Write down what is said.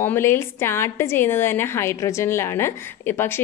ഫോർമുലയിൽ സ്റ്റാർട്ട് ചെയ്യുന്നത് തന്നെ ഹൈഡ്രജനിലാണ്. പക്ഷേ.